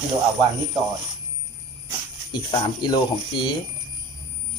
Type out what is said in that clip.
กิโลเอาวางนี่ก่อน อีก3 กิโลของจี